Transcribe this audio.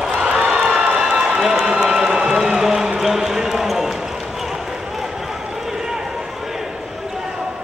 Basket by number 21, Doug Primo.